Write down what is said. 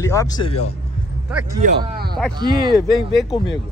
Ó pra você ver, ó. Tá aqui, ó. Tá aqui, vem comigo.